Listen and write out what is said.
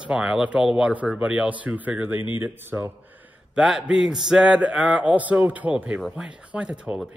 Fine. I left all the water for everybody else who figured they need it. So that being said, also toilet paper. Why the toilet paper?